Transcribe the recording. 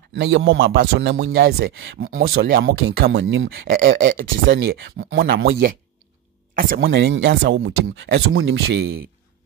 Na yɛmmɔ mo aba so na monyae sɛ mosɔle a mokenka mo anim te sɛ neɛ mo na moyɛ asɛ mo na nyansa wɔ mo tim, ɛnso monnim hwee.